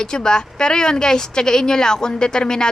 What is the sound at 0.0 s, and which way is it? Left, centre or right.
Speech, left.